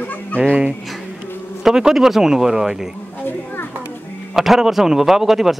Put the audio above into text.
ए, तपाईँ कति वर्ष हुनुभयो अहिले? 18 वर्ष हुनुभयो। बाबु कति वर्ष?